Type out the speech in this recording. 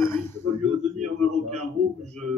Folio demi-maroquin rouge.